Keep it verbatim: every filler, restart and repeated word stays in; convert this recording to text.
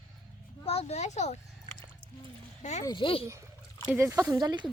এই যে প্রথম জালি।